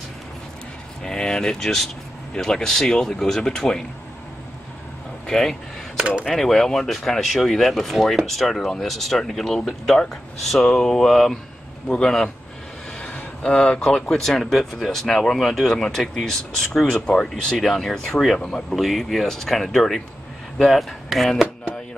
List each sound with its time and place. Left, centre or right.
1.0 s speech: centre
5.2 s speech: centre
5.9 s speech: right
6.2 s speech: centre
13.4 s speech: left
13.7 s speech: centre
18.8 s speech: centre